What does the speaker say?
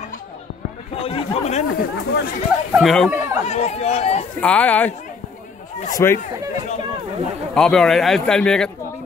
No. Aye, aye. Sweet. I'll be alright. I'll make it.